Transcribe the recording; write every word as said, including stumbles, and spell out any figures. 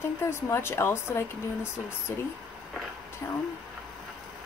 Think there's much else that I can do in this little city town.